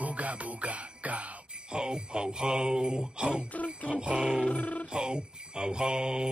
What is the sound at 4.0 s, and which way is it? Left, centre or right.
Grunt, right.